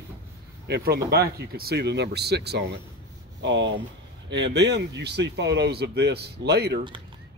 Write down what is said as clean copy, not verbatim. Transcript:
And from the back, you can see the number 6 on it. And then you see photos of this later.